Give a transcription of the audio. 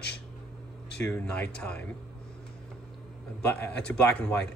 To nighttime, to black and white.